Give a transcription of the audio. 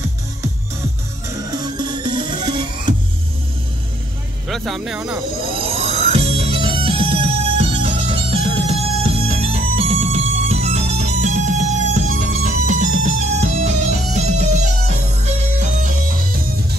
थोड़ा सामने आओ ना।